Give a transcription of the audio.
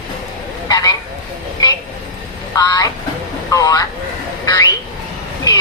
7, 6, 5, 4, 3, 2.